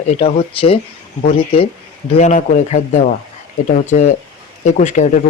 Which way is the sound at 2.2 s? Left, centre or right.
Left.